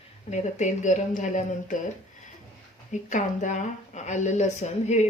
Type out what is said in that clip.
आणि आता तेल गरम झाल्यानंतर हे कांदा, आलं, लसण हे.